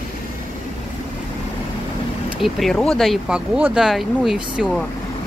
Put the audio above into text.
И природа, и погода, ну и все.